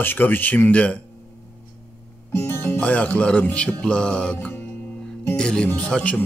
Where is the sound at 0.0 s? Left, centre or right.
Left.